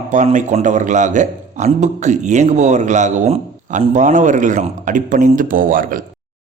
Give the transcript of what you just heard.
மனப்பான்மை கொண்டவர்களாக, அன்புக்கு ஏங்குபவர்களாகவும் அன்பானவர்களிடம் அடிபணிந்து போவார்கள்.